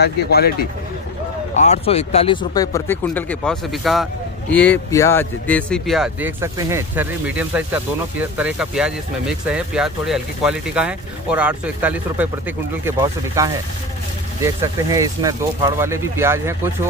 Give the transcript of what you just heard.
प्याज की क्वालिटी 841 रुपये प्रति क्विंटल के भाव से बिका ये प्याज, देसी प्याज देख सकते हैं। छर्री मीडियम साइज का दोनों तरह का प्याज इसमें मिक्स है। प्याज थोड़ी हल्की क्वालिटी का है और 841 रुपये प्रति क्विंटल के भाव से बिका है। देख सकते हैं इसमें दो फाड़ वाले भी प्याज हैं कुछ।